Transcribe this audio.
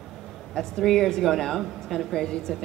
That's 3 years ago now. It's kind of crazy to think.